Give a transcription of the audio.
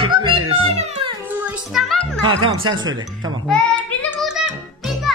Teşekkür ederiz. Oyunumuzmuş, tamam mı? Ha tamam, sen söyle. Tamam. Bizi burada bir de.